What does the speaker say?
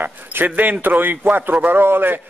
C'è dentro in quattro parole.